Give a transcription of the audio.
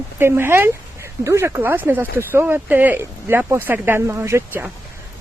Інтим-гель дуже класно застосовувати для повсякденного життя.